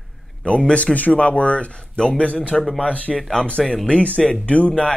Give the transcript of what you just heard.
Don't misconstrue my words. Don't misinterpret my shit. I'm saying Lee said do not